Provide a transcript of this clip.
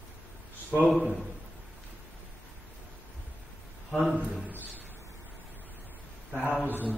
Spoken hundreds, thousands.